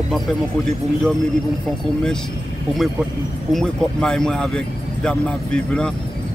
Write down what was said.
M ap fè m yon kote pou m dòmi epi pou m fè yon komès, pou m rekòt may mwen avèk dam m ap viv lan.